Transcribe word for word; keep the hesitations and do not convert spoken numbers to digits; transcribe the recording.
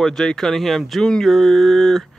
Jay Cunningham Junior.